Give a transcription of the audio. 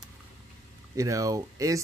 You know, is